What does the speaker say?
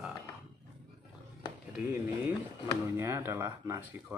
Jadi ini menunya adalah nasi goreng.